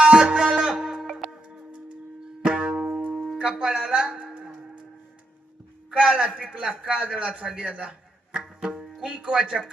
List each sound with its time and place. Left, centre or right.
0.0 s music: centre
2.4 s music: right
6.1 s a man's voice: centre